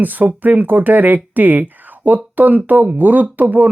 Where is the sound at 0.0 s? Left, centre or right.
Right.